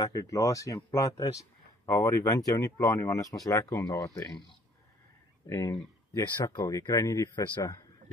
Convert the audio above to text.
Lekker glasie en plat is, daar waar die wind jou nie pla nie, want dit is mos lekker om daar te hengel. En jy sukkel, jy kry nie die visse.